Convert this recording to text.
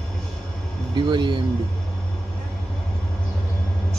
Биволи MB.